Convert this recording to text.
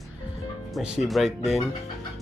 May Seabright din.